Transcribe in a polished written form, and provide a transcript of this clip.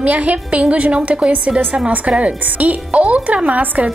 Me arrependo de não ter conhecido essa máscara antes. E outra máscara